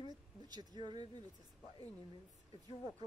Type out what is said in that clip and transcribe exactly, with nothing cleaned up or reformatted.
Limit your abilities by any means. If you walk.